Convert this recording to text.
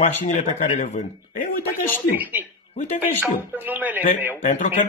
Mașinile pe care le vând. E, uite că știu. Uite că știu. Numele meu. Pentru că